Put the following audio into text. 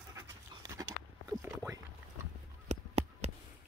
Good boy.